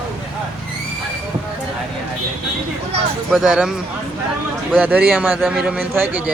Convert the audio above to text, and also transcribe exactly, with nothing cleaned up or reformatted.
બધા રમ બધા દરિયામાં રમી રમીને થાકી જાય.